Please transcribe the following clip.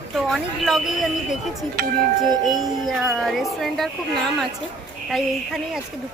তো অনেক ব্লগেই আমি দেখেছি পুরীর যে এই রেস্টুরেন্টটার খুব নাম আছে, তাই এইখানেই আজকে।